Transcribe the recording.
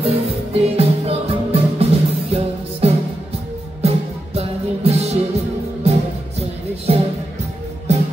Girls by the ship.